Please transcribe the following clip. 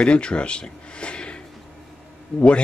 Interesting. What